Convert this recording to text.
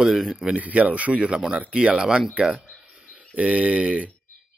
Puede beneficiar a los suyos, la monarquía, la banca.